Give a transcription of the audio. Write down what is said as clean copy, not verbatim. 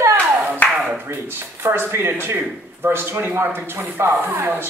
I'm trying to preach. 1 Peter 2, verse 21 through 25. Put me on the